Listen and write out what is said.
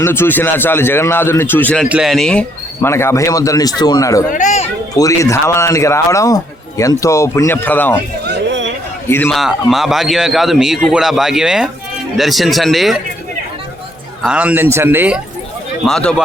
నన్ను చూసినా చాలు జగన్నాథుడిని చూసినట్లే అని మనకు అభయముద్రనిస్తూ ఉన్నాడు. పూరి ధామనానికి రావడం ఎంతో పుణ్యప్రదం. ఇది మా భాగ్యమే కాదు, మీకు కూడా భాగ్యమే. దర్శించండి, ఆనందించండి. మాతో.